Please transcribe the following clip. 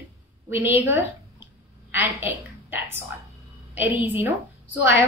Vinegar and egg. That's all. Very easy, no? So I have